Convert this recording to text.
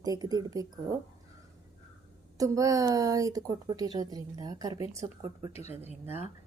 ತೆಗೆದಿಡಬೇಕು. ತುಂಬ ಇದು ಕೊಟ್ಬಿಟ್ಟಿರೋದ್ರಿಂದ, ಕರ್ಬೇವಿನ ಸೊಪ್ಪು ಕೊಟ್ಬಿಟ್ಟಿರೋದ್ರಿಂದ.